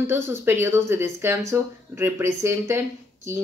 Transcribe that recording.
Sus periodos de descanso representan